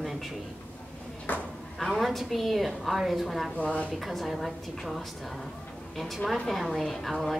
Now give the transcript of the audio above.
Elementary. I want to be an artist when I grow up because I like to draw stuff. And to my family, I would like